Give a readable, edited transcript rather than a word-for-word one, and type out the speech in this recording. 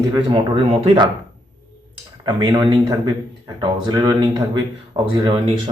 Phase মোটরের মতোই রাখবো। একটা মেন ওয়াইন্ডিং থাকবে, একটা অক্সিলারি ওয়াইন্ডিং থাকবে, অক্সিলারি ওয়াইন্ডিংয়ের।